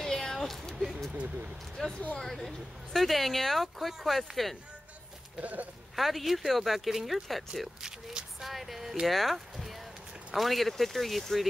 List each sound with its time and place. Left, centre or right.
0.0 s a sound: centre
1.1 s speech: right
1.8 s speech: centre
5.4 s speech: right
5.9 s speech: centre
7.8 s speech: centre
8.4 s speech: centre